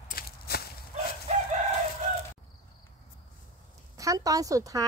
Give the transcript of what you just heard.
ขั้นตอนสุดท้า